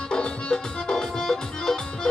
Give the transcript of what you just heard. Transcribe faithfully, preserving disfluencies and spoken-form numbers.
(no speech)